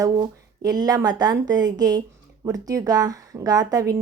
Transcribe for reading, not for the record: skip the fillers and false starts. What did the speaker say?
ಎಲ್ಲ ಮತಾಂಧರಿಗೆ ಮೃತ್ಯುಘಾತವೆನ್ನುವುದು.